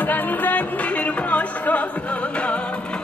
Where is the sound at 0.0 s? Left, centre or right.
Left.